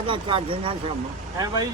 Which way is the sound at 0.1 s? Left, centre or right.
Centre.